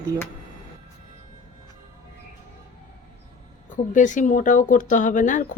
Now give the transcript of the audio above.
দিও। খুব বেশি মোটাও করতে হবে না, আর।